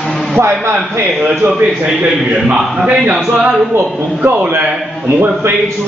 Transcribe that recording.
快慢配合就变成一个圆嘛。那跟你讲说，那如果不够呢，我们会飞出。